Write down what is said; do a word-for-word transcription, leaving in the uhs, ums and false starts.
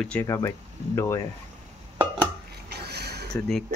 कुलचे का डो है। तो देखते।